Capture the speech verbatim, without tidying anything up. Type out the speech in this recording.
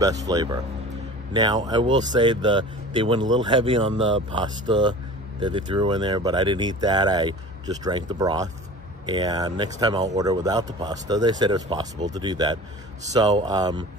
Best flavor. Now, I will say the they went a little heavy on the pasta that they threw in there, but I didn't eat that. I just drank the broth. And next time I'll order without the pasta. They said it was possible to do that. So, um,